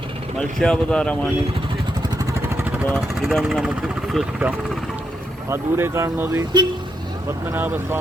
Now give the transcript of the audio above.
മത്സ്യാവതാരമാണ്. അപ്പോൾ ഇതാണ് നമുക്ക് വിശ്വസിക്കാം. ആ ദൂരെ കാണുന്നത് പത്മനാഭസ്വാമി.